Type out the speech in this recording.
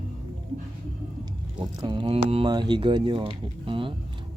Huwag kang mahiga niyo. Hmm?